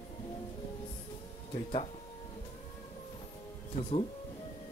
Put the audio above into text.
いたいた。いたぞ。